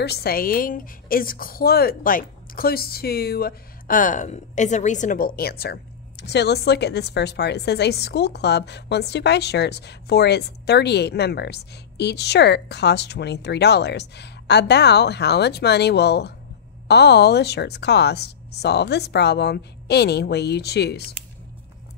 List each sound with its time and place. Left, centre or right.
0.0 s a woman's voice: left